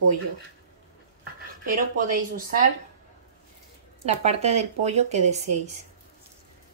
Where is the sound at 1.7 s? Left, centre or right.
Right.